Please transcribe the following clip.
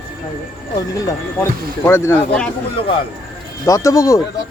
পরের দিন হবে, পরের দিন। দত্তপুকুর।